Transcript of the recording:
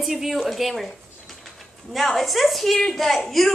Interview a gamer. Now, it says here that you